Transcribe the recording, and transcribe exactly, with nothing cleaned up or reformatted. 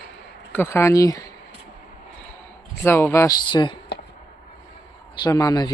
Kochani, zauważcie, że mamy